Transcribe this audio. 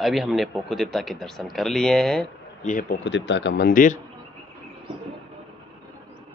अभी हमने पोखू देवता के दर्शन कर लिए हैं। ये है पोखू देवता का मंदिर।